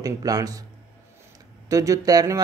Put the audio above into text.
Plants. तो जो तैरने